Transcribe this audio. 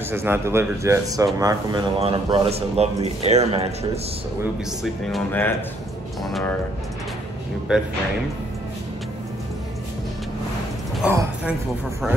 Has not delivered yet, so Malcolm and Alana brought us a lovely air mattress. So we'll be sleeping on that on our new bed frame. Oh, thankful for friends.